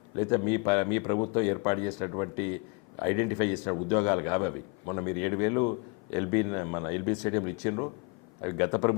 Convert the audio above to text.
లేదా మీ ప్రభుత్వం ఏర్పాటు చేసినటువంటి ఐడెంటిఫై చేసిన ఉద్యోగాలు కావు అవి. మొన్న మీరు 7,000 మన ఎల్బీ స్టేడియంలో ఇచ్చిండ్రు, అవి గత ప్రభుత్వం.